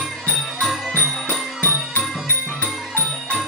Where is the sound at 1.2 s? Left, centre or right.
Left.